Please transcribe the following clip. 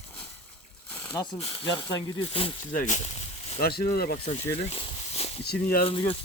Nasıl yarıktan gidiyorsa onu çizer gider. Karşıda da baksan şöyle. İçinin yarını göster.